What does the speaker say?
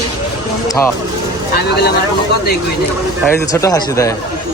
হ্যাঁ। আমি গেলাম আর কোনো কথাই কই নাই। এই যে ছোট হাসি দেয়।